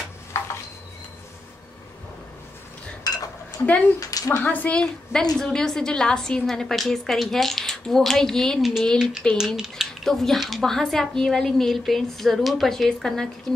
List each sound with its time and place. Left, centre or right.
0.3 s a sound: left
3.1 s dishes: left
4.0 s speech: left
4.4 s a woman's voice: left